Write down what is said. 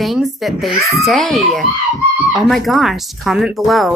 Things that they say. Oh my gosh, comment below.